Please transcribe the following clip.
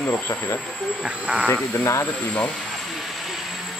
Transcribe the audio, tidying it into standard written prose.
Erop zag je dat? Ik denk, er nadert iemand.